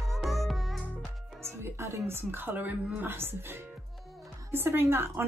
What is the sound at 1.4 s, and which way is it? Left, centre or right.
Speech, right.